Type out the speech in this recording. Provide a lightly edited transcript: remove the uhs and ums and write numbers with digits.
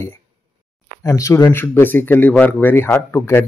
And students should basically work very hard to get